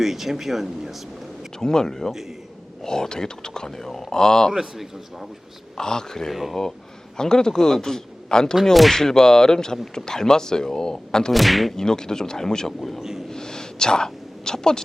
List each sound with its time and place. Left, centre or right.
0.0 s speech: centre
1.5 s speech: centre
5.7 s a man's voice: left
8.7 s speech: centre
9.0 s speech: centre
11.3 s speech: centre
11.8 s speech: left
13.0 s snort: centre
13.3 s a sound: left